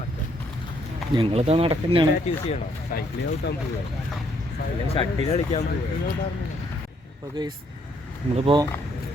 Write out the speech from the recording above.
ഞങ്ങളിതാ നടക്കുന്നതാണ്. പ്രാക്ടീസ് ചെയ്യണോ? സൈക്കിൾ ചവിട്ടാൻ പോവുക, അല്ലെങ്കിൽ ഷട്ടിൽ കളിക്കാൻ പോവുക. അപ്പോൾ ഗൈസ്, നമ്മളിപ്പോൾ